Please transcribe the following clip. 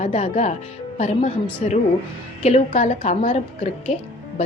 ಆದಾಗ ಪರಮಹಂಸರು ಕೆಲವು ಕಾಲ ಕಾಮಾರಪುರಕ್ಕೆ.